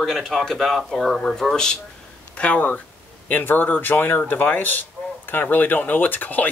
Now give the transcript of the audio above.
We're going to talk about our reverse power inverter joiner device. Kind of really don't know what to call it.